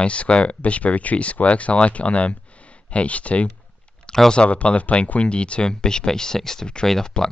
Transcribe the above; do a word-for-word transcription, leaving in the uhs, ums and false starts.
Square bishop a retreat square, because I like it on um, h two. I also have a plan of playing queen d two and bishop h six to trade off black.